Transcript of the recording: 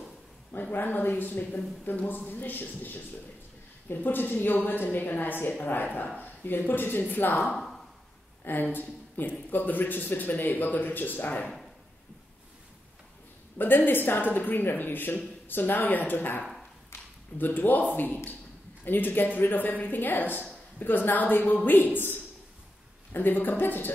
My grandmother used to make the most delicious dishes with it. You can put it in yogurt and make a nice raita. You can put it in flour and you've got the richest vitamin A, you've got the richest iron. But then they started the Green Revolution, so now you had to have the dwarf wheat and you had to get rid of everything else because now they were weeds and they were competitors.